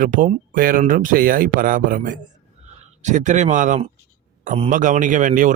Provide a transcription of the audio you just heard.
இருப்போம், வேறொன்றும் செய்யாய் பராபரமே. சித்திரை மாதம் ரொம்ப கவனிக்க வேண்டிய ஒரு